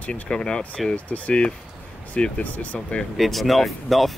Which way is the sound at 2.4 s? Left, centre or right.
Left.